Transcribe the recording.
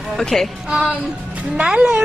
Okay. Mallory.